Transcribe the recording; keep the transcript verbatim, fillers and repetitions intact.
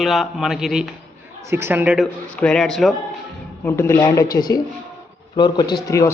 మనకి ఇది six hundred square యార్డ్స్లో ఉంటుంది ల్యాండ్ వచ్చేసి. ఫ్లోర్కి వచ్చేసి త్రీ.